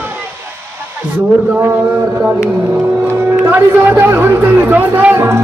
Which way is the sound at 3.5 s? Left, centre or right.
Right.